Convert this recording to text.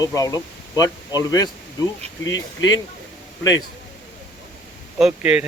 No problem, but always do clean place. Okay.